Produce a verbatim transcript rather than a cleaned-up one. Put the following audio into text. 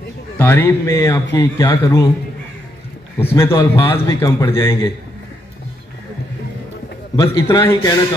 तारीफ में आपकी क्या करूं, उसमें तो अल्फाज भी कम पड़ जाएंगे। बस इतना ही कहना।